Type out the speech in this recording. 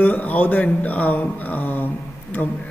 How the